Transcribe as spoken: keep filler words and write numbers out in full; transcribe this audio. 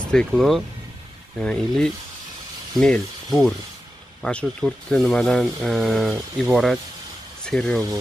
Стекло или мел, бур. Mana shu to'rtta nimadan iborat сырьё bu.